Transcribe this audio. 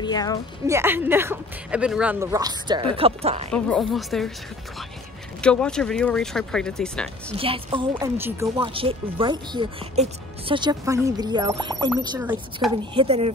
Video. Yeah, no. I've been around the roster a couple times. But we're almost there, so be quiet. Go watch our video where we try pregnancy snacks. Yes, OMG, go watch it right here. It's such a funny video. And make sure to like, subscribe, and hit that notification.